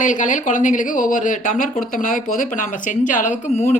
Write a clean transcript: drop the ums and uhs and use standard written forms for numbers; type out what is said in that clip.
காலையில் குழந்தைங்களுக்கு ஒவ்வொரு டம்ளர் கொடுத்தோம்னாவே போதும். இப்போ நம்ம செஞ்ச அளவுக்கு 3.